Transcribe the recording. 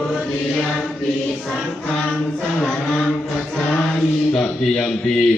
Dutiyampi saṅghaṃ saraṇaṃ gacchāmi. Tatiyampi